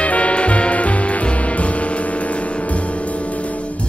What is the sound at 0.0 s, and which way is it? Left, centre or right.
Music, left.